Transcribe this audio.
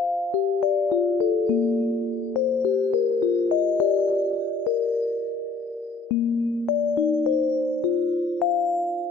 (no speech)